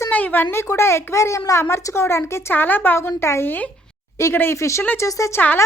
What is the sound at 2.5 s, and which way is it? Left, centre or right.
Speech, left.